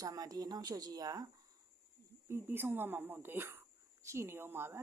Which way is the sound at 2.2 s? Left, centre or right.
Right.